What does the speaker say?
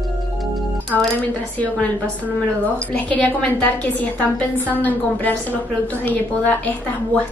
Ahora, mientras sigo con el paso número 2, les quería comentar que si están pensando en comprarse los productos de Yepoda, esta es vuestra